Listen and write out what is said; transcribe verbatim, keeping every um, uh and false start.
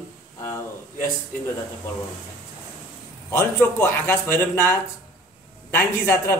यस इन्द्रजात्रा पर्वमा चाहिँ। हलचोकको आकाश भैरव नाच, डाङ्गी जात्रा।